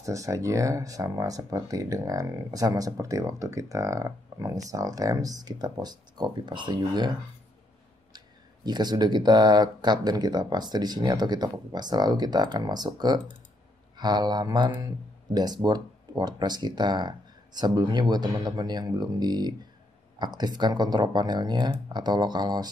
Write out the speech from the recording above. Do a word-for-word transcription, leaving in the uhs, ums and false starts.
Saja, sama seperti dengan sama seperti waktu kita menginstal themes, kita post copy paste juga. Jika sudah kita cut dan kita paste di sini atau kita copy paste, lalu kita akan masuk ke halaman dashboard WordPress kita. Sebelumnya buat teman-teman yang belum diaktifkan kontrol panelnya atau localhost.